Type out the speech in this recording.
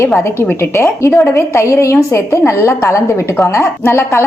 வதக்கி விட்டுட்டு இதோடவே தயிரையும் சேர்த்து நல்லா கலந்து விட்டுக்கோங்க. நல்லா கலந்து